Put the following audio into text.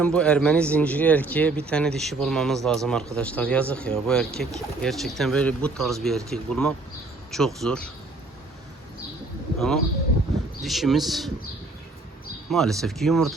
Bu Ermeni zinciri erkeğe bir tane dişi bulmamız lazım arkadaşlar. Yazık ya, bu erkek gerçekten böyle bu tarz bir erkek bulmak çok zor. Ama dişimiz maalesef ki yumurta.